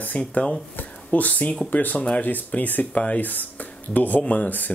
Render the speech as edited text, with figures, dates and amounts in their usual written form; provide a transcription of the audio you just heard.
Então, os cinco personagens principais do romance.